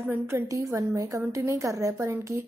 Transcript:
2021 में कमेंट्री नहीं कर रहे, पर इनकी।